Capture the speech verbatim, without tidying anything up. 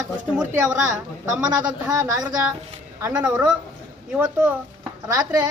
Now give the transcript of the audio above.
ಕೃಷ್ಣಮೂರ್ತಿ ಅವರ ತಮ್ಮನಾದಂತಹ ನಾಗರಾಜ ಅಣ್ಣನವರು ಇವತ್ತು ರಾತ್ರಿ.